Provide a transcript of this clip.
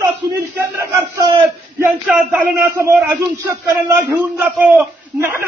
सुनील केंद्रेकर साहेब यांच्या दालनासमोर अजून शेतकऱ्यांना घेऊन जातो.